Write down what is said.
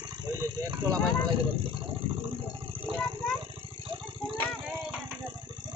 ওই যে একটু লাফাই ফেলাইতে পারছে।